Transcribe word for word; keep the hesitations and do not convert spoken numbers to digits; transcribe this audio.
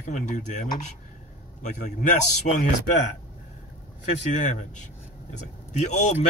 Him and do damage. Like, like Ness swung his bat. fifty damage. It's like, the old man.